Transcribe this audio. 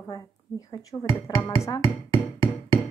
Бывает. Не хочу в этот Рамазан.